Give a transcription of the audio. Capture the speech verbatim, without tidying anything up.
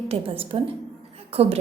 Table spoon खोबरेल.